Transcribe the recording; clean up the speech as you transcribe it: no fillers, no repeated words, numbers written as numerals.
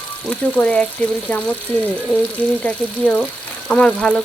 উঁচু করে 1 টেবিল চামচ চিনি। এই চিনিটাকে দিয়েও আমার ভালো।